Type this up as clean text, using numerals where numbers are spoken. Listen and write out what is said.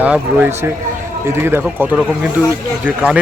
লাভ রয়েছে। এদিকে দেখো কত রকম কিন্তু যে কানের।